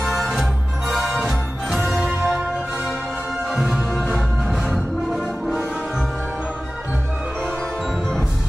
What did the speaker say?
(no speech)